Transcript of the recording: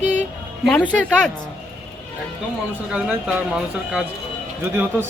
কি মানুষের কাজ? একদম মানুষের কাজ নয়। তার মানুষের কাজ যদি হতো।